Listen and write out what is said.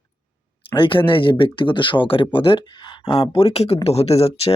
এইখানে এই যে ব্যক্তিগত সহকারী পদের পরীক্ষা কিন্তু হতে যাচ্ছে।